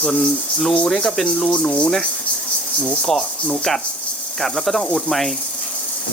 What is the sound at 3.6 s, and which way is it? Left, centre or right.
Speech, centre.